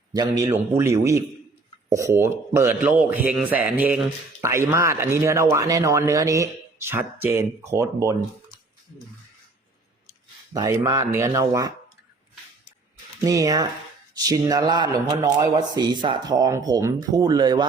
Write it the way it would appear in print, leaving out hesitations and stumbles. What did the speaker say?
ยังมีหลวงปู่หลิวอีก โอ้โห เปิดโลกเฮงแสนเฮงไตรมาสอันนี้เนื้อนวะแน่นอนเนื้อนี้ ชัดเจนโค้ดบน ไตรมาสเนื้อนวะ นี่ฮะ ชินราชหลวงพ่อน้อยวัดศรีสะทองผมพูดเลยว่า